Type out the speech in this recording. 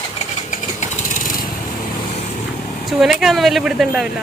ചൂനൊക്കെ ഒന്നും വലിയ പിടുത്തമുണ്ടാവില്ല.